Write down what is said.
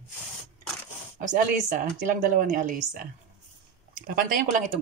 O si Alisa, silang dalawa ni Alisa. Papantayan ko lang ito.